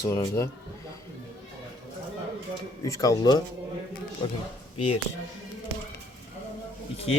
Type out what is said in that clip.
Var orada. 3 kablo. Bakın 1 2.